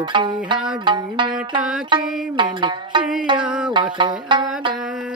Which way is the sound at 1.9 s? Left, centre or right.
Centre.